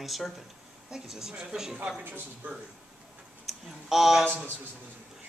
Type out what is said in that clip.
Serpent. Thank you, Sissy. Wait, I thought the Appreciate that. cockatrice was bird. Basilisk was a lizard.